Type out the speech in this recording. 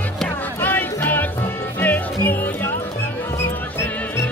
Aj tak budeš moja.